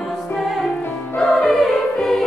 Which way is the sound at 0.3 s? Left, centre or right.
Centre.